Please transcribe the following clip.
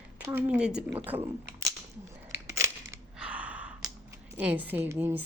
Tahmin edin bakalım. En sevdiğimiz.